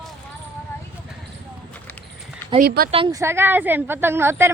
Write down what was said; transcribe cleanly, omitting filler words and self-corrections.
હવે પતંગ સગાવે છે ને પતંગનો અત્યારે.